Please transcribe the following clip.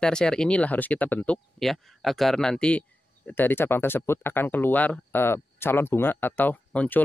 Tersier inilah harus kita bentuk ya, agar nanti dari cabang tersebut akan keluar calon bunga atau muncul.